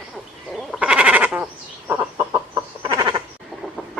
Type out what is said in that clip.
(no speech)